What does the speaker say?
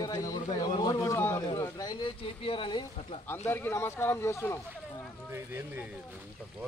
Drainage చేపియరని అందరికీ నమస్కారం చేస్తున్నాం. ఇదేంది?